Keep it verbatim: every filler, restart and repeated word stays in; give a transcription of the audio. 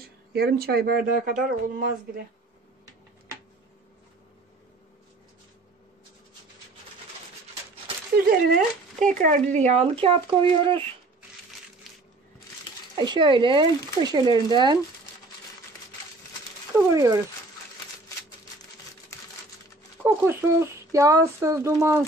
Yarım çay bardağı kadar olmaz bile. Üzerine tekrar bir yağlı kağıt koyuyoruz. Şöyle köşelerinden kıvırıyoruz. Kokusuz, yağsız, dumansız.